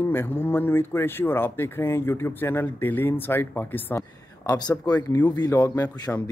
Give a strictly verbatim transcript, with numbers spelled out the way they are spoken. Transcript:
मैं हूं मोहम्मद नवीद कुरैशी और आप देख रहे हैं YouTube channel daily insight Pakistan. आप सबको एक न्यू वीलॉग में खुशामदीद।